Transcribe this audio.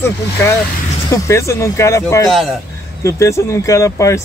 Num cara, tu pensa num cara Seu cara. Tu pensa num cara parceiro.